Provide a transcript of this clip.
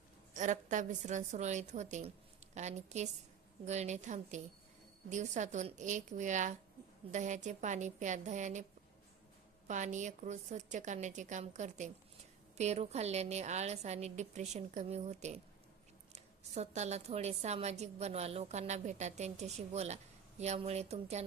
रक्ताभिसरण सुरळीत होते आणि केस गळणे थांबते. दिवसातून एक वेळा दह्याचे पाणी प्या. दह्याने पाणी यकृत स्वच्छ करण्याचे काम करते. पेरू खाल्ल्याने आळस आणि डिप्रेशन कमी होते. स्वतःला थोडे सामाजिक बनवा. लोकांना भेटा, त्यांच्याशी बोला. यामुळे तुमच्या.